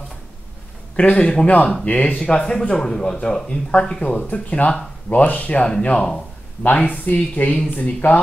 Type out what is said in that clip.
그래서 이제 보면 예시가 세부적으로 들어가죠. In particular, 특히나 러시아는요. might see gains니까.